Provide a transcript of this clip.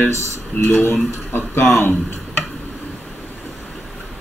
Loan account.